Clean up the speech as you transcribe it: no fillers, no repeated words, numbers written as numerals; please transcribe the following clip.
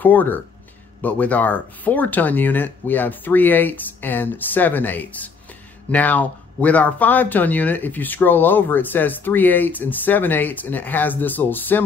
Quarter. But with our 4-ton unit, we have 3/8 and 7/8. Now, with our 5-ton unit, if you scroll over, it says 3/8 and 7/8, and it has this little symbol.